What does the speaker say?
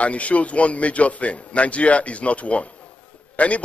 And it shows one major thing: Nigeria is not one. Anybody